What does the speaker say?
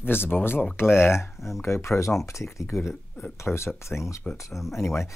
Visible. There's a lot of glare. GoPros aren't particularly good at close-up things, but anyway.